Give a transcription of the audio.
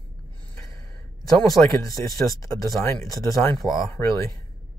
It's almost like it's just a design. It's a design flaw, really.